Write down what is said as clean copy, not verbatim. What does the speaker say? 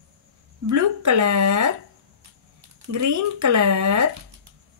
Blue color, green color.